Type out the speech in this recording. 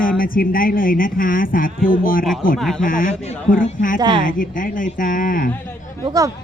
ชิญมาชิมได้เลยนะคะ สาคูมรกตนะคะ คุณลูกค้าจ๋าหยิบได้เลยจ้า ลูกก็